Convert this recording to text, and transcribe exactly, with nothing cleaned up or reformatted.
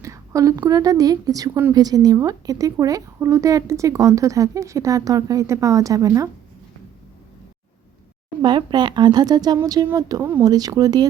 হলুদ গুঁড়াটা দিয়ে কিছুক্ষণ ভেজে নেব, এতে করে হলুদের একটা যে গন্ধ থাকে সেটা আর তরকারিতে পাওয়া যাবে না। এবার প্রায় আধা চা চামচের মতো মরিচ গুঁড়ো দিয়ে।